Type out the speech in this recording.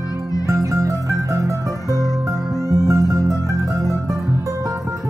(no speech)